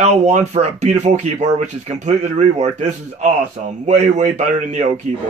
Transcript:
L1 for a beautiful keyboard, which is completely reworked. This is awesome. Way, way better than the old keyboard.